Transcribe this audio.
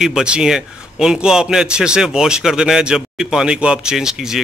बची हैं उनको आपने अच्छे से वॉश कर देना है जब भी पानी को आप चेंज कीजिए।